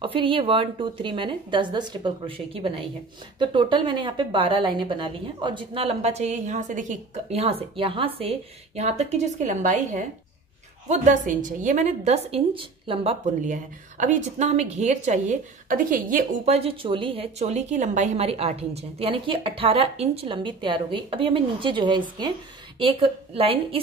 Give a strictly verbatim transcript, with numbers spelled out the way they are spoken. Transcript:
और फिर ये one two three मैंने दस दस ट्रिपल क्रोशे की बनाई है। तो टोटल मैंने यहाँ पे बारह लाइनें बना ली हैं। और जितना लंबा चाहिए यहाँ से देखिए, यहाँ से यहाँ से यहाँ तक की जो इसकी लंबाई है वो दस इंच है। ये मैंने दस इंच लंबा बुन लिया है। अब ये जितना हमें घेर चाहिए, और देखिए ये ऊपर जो चोली है, चोली की लंबाई हमारी आठ इंच है, तो यानी कि अठारह इंच लंबी तैयार हो गई। अभी हमें नीचे जो है इसके एक लाइन इस